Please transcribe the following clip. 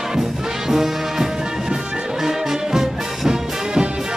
(no speech)